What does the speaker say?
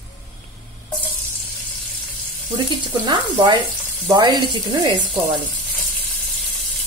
ఉడికించుకున్న boiled chicken వేసుకోవాలి.